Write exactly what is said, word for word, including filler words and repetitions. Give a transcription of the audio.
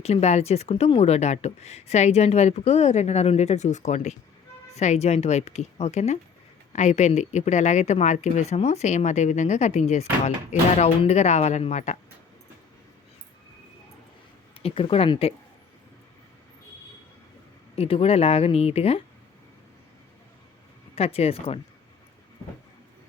Balance చేసుకుంటూ మూడో dot. Side joint వైపుకు రెండున్నర ఉండేటట్టు చూసుకోండి, సైడ్ జాయింట్ వైపుకి. ఓకేనా, అయిపోయింది. ఇప్పుడు ఎలాగైతే మార్కింగ్ వేసామో సేమ్ అదే విధంగా కటింగ్ చేసుకోవాలి. ఇలా రౌండ్గా రావాలన్నమాట. ఇక్కడ కూడా అంతే, ఇటు కూడా ఇలాగ నీట్గా కట్ చేసుకోండి.